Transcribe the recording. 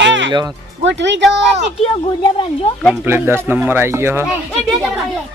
જોઈ લો. ગોઠવી દો. ચીટીઓ ગોંજા રાખજો. કમ્પ્લીટ 10 નંબર આવી ગયો હો. એ બે.